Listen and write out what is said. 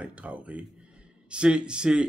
Traoré, se